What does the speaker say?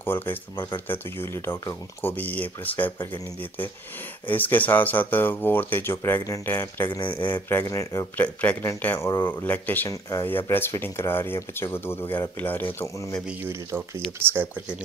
का इस्तेमाल करते हैं तो यूजुअली डॉक्टर उनको भी ये प्रिस्क्राइब करके नहीं देते। इसके साथ साथ वो औरतें जो प्रेग्नेंट हैं और लैक्टेशन या ब्रेस्ट फीडिंग करा रही हैं, बच्चे को दूध वगैरह पिला रहे हैं, तो उनमें भी यूजुअली डॉक्टर ये प्रिस्क्राइब करके नहीं।